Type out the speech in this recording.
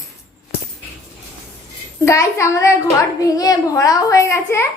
Guys, আমাদের ঘট ভেঙে ভরাও হয়ে গেছে।